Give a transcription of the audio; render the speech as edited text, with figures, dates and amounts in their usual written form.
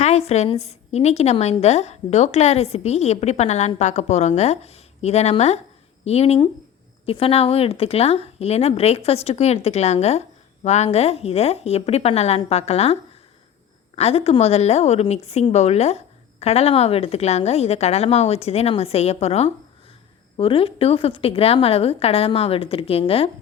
Hi friends, இன்றைக்கி நம்ம இந்த டோக்லா ரெசிபி எப்படி பண்ணலான்னு பார்க்க போகிறோங்க. இதை நம்ம ஈவினிங் டிஃபனாகவும் எடுத்துக்கலாம், இல்லைன்னா பிரேக்ஃபாஸ்ட்டுக்கும் எடுத்துக்கலாங்க. வாங்க இதை எப்படி பண்ணலான்னு பார்க்கலாம். அதுக்கு முதல்ல ஒரு மிக்சிங் பவுலில் கடலை மாவு எடுத்துக்கலாங்க. இதை கடலை மாவு வச்சு தான் நம்ம செய்ய போகிறோம். ஒரு 250 கிராம் அளவு கடலை மாவு எடுத்திருக்கேங்க.